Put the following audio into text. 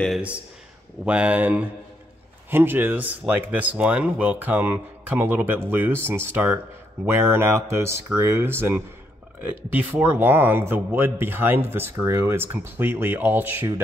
Is when hinges like this one will come a little bit loose and start wearing out those screws, and before long the wood behind the screw is completely all chewed